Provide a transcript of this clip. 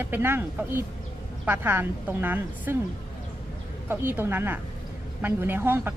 ไปนั่งเก้าอี้ ประธานตรงนั้น ซึ่ง เก้าอี้ตรงนั้นอ่ะ มันอยู่ในห้องประ